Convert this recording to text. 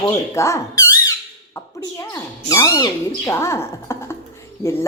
இருக்கா? அப்படியா, ஞாபகம் இருக்கா?